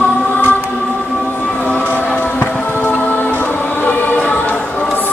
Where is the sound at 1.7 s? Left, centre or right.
Left.